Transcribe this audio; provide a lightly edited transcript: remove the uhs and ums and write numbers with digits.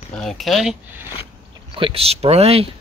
Okay, quick spray.